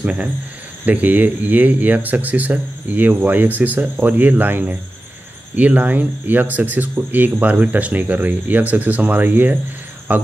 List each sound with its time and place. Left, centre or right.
0.0 s speech: centre